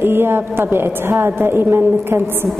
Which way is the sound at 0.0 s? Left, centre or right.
Right.